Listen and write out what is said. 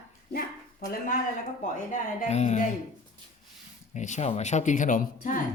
เนี่ยผลไม้อะไรแล้วก็ปอกเองได้ได้กินได้อยู่ ชอบกินขนม ใช่